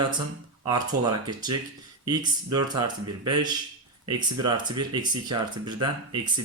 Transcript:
Atın, artı olarak geçecek. X 4 artı 1 5, eksi 1 artı 1 eksi 2 artı 1'den eksi.